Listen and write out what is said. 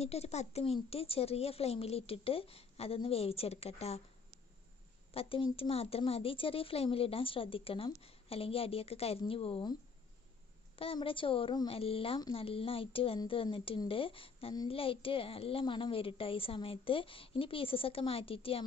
എന്നിട്ടൊരു 10 മിനിറ്റ് ചെറിയ ഫ്ലെയിമിലിട്ടിട്ട് അതൊന്ന് വേവിച്ചെടുക്കട്ടോ. 10 മിനിറ്റ് മാത്രം മതി. ചെറിയ ഫ്ലെയിമിലിടാൻ ശ്രദ്ധിക്കണം, അല്ലെങ്കിൽ അടിയൊക്കെ കരിഞ്ഞു പോവും. അപ്പോൾ നമ്മുടെ ചോറും എല്ലാം നന്നായിട്ട് വെന്ത് വന്നിട്ടുണ്ട്. നല്ലതായിട്ട് നല്ല മണം വരും കേട്ടോ ഈ സമയത്ത്. ഇനി പീസസൊക്കെ മാറ്റിയിട്ട്.